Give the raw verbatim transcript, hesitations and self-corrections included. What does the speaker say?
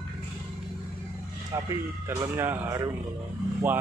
Tapi dalamnya harum bolo. Wah.